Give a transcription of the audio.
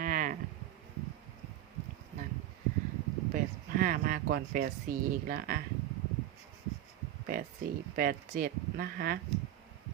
นั่น85มาก่อน84อีกแล้วอ่ะ84 87นะคะ